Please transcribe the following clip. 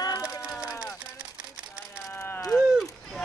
Woo!